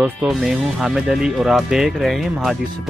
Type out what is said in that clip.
दोस्तों, मैं हूं हामिद अली और आप देख रहे हैं महादी।